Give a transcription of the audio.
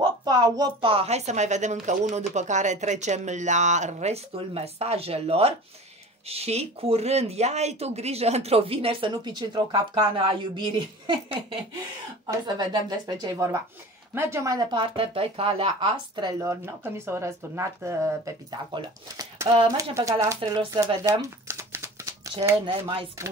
Opa, opa, hai să mai vedem încă unul, după care trecem la restul mesajelor. Și curând, ia-i tu grijă într-o vineri să nu pici într-o capcană a iubirii. O să vedem despre ce e vorba. Mergem mai departe pe calea astrelor. Nu, că mi s-au răsturnat pe pitacolo. Mergem pe calea astrelor să vedem ce ne mai spun.